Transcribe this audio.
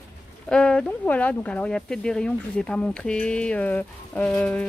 Donc voilà, donc alors il y a peut-être des rayons que je vous ai pas montré.